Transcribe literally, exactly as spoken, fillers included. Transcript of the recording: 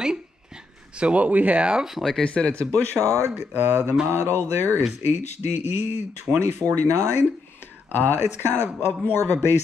So what we have, like I said, it's a Bush Hog. Uh, the model there is H D E twenty forty-nine. Uh, it's kind of a, more of a basic.